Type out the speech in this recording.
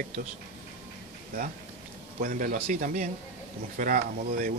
¿Verdad? Pueden verlo así también, como si fuera a modo de